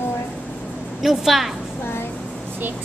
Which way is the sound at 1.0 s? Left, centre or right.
Centre.